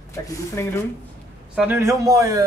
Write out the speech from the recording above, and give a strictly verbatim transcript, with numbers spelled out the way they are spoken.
Lekker die oefeningen doen. Er staat nu een heel mooi.